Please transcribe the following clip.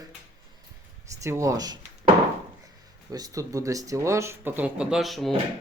Стілаж. Ось тут буде стілаж, потім в подальшому.